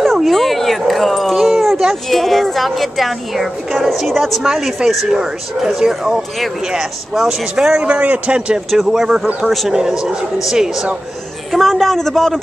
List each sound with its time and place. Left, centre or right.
0.0 s dog: centre
2.0 s a woman's voice: centre; by 8.5 s right
8.6 s a man's voice: centre
11.5 s a man's voice: centre